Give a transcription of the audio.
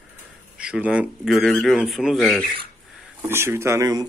Şuradan görebiliyor musunuz? Evet. Dişi bir tane yumurta.